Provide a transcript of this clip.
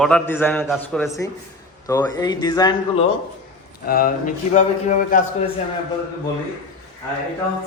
Border ডিজাইনের কাজ করেছি। তো এই ডিজাইনগুলো আমি কিভাবে কিভাবে কাজ করেছি আমি আপনাদেরকে বলি। এটা হচ্ছে।